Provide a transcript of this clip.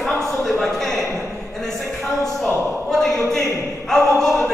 Council if I can. And I said, "Council, what do you think? I will go to the